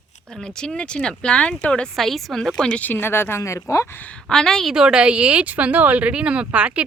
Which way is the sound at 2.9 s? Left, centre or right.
Left.